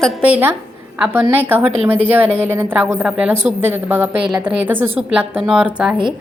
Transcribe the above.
प्यायला आपण नाही का हॉटेलमध्ये जेवायला गेल्यानंतर अगोदर आपल्याला सूप देतात बघा प्यायला, तर हे तसं सूप लागतं, नॉरचं आहे.